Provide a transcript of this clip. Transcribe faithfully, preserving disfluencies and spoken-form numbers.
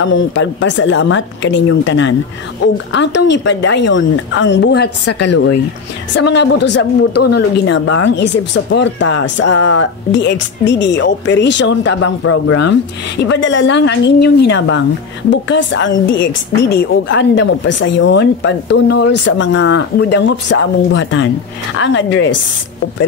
Among pagpasalamat kaninyong tanan ug atong ipadayon ang buhat sa kaluoy. Sa mga buto sa buto nulo ginabang isip suporta sa D X D D Operation Tabang Program, ipadala lang ang inyong hinabang. Bukas ang D X D D ug anda mo pasayon pagtunol sa mga mudangop sa among buhatan. Ang address,